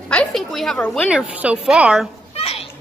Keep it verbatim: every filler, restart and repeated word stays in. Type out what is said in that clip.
I think we have our winner so far.